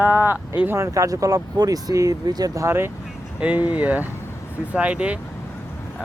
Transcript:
এই ধরনের কার্যকলাপ করি সি বিচের ধারে, এই সি সাইডে।